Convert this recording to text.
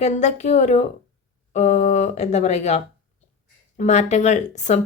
എന്തൊക്കെയോ ഒരു എന്താ പറയുക, മാറ്റങ്ങൾ.